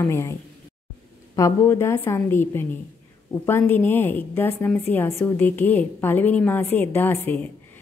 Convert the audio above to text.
9යි. පබෝදා සංදීපනී. උපන් දිනය 1982 පළවෙනි මාසේ 16.